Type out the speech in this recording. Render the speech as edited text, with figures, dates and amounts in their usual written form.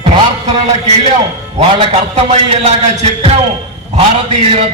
ప్రార్థనలకు వెళ్ళాం, వాళ్ళకి అర్థమయ్యేలాగా చెప్పాము. భారతీయ.